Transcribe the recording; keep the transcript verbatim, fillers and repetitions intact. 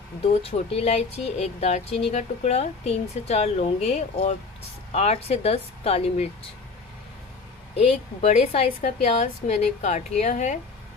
दो छोटी इलायची, एक दालचीनी का टुकड़ा, तीन से चार लौंगे और आठ से दस काली मिर्च। एक बड़े साइज़ का प्याज मैंने काट लिया है।